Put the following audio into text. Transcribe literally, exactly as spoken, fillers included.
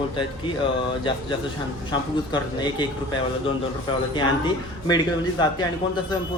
बोलतायत की अं, जास्त जास्त shampoo shampoo use करत नाही, एक एक रुपयावाला, दोन दोन रुपयावाला. ती आणते, मेडिकलमध्ये जाते आणि कोणता शॅम्पू.